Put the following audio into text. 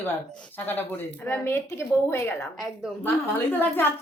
এবার শাখাটা পরে। এবার মেয়ের থেকে বউ হয়ে গেলাম। একদম। বাহ, ভালোই তো লাগছে।